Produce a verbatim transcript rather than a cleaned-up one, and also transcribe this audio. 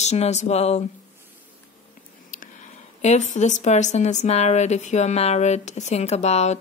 As well. If this person is married, if you are married, think about